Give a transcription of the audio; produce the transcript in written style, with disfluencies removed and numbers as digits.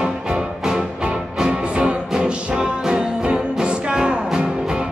The sun is shining in the sky.